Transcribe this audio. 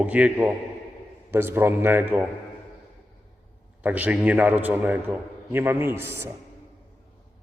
Ubogiego, bezbronnego, także i nienarodzonego. Nie ma miejsca.